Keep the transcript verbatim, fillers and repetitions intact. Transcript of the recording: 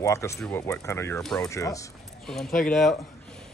Walk us through what, what kind of your approach is. So we're gonna take it out.